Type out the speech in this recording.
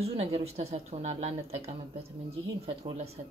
ብዙ ነገሮች ተሰጥቶናል፣ አንጠቀምበትም እንጂ ይሄን ፈጥሮ ለሰጠ።